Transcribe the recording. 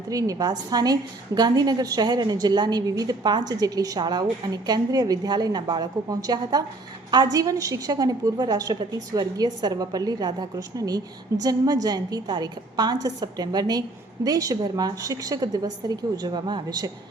નિવાસસ્થાને ગાંધીનગર શહેર અને જિલ્લાની વિવિધ પાંચ જેટલી શાળાઓ અને કેન્દ્રીય વિદ્યાલયના બાળકો પહોંચ્યા હતા. આજીવન શિક્ષક અને પૂર્વ રાષ્ટ્રપતિ સ્વર્ગીય સર્વપલ્લી રાધાકૃષ્ણની જન્મ જયંતિ તારીખ 5 સપ્ટેમ્બરને દેશભરમાં શિક્ષક દિવસ તરીકે ઉજવવામાં આવે છે.